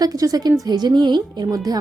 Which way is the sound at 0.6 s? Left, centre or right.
Right.